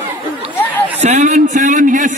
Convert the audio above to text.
7 7, yes.